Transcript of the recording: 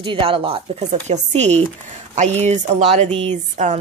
Do that a lot because if you'll see, I use a lot of these.